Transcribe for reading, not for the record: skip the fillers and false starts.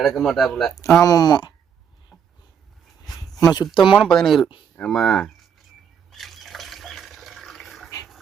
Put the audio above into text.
கிடக்க மாட்டாப்புல. ஆமாம் ஆமாம், ஆனால் சுத்தமான 17. ஆமாம்.